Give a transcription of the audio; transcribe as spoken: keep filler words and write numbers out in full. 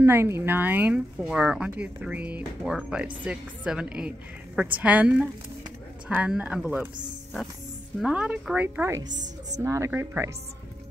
ninety-nine for one, two, three, four, five, six, seven, eight, for ten, ten envelopes. That's not a great price. It's not a great price.